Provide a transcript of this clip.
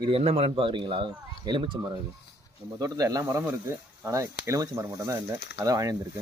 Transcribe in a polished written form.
இது என்ன மரம்னு பார்க்குறீங்களா? எலுமிச்சை மரம். இது நம்ம தோட்டத்தில் எல்லா மரமும் இருக்குது, ஆனால் எலுமிச்சை மரம் மட்டும் தான் இல்லை, அதான் வாங்கி வந்திருக்கு.